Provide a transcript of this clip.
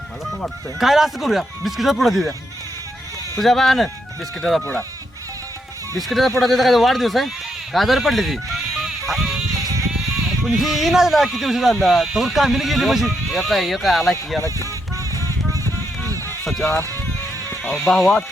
मला पण वाटतंय. काय असं करूया, बिस्किटाचा पुडा देऊया. तुझ्या बाण बिस्किटाचा पुडा, बिस्किटाचा पुडा त्याचा काय वाढदिवस आहे का? आजारी पडली ती. पण ही येईना ना, किती उशीर झाला तर कामीने गेली म्हणजे. एका एका आला की, आला की. सचा अहो, भावा.